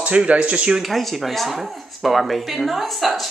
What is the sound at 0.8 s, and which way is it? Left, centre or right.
Speech, centre.